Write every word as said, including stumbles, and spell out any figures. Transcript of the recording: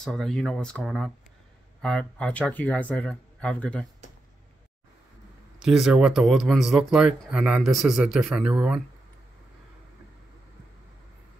So that you know what's going on. All right, I'll check you guys later. Have a good day. These are what the old ones look like, and then this is a different newer one.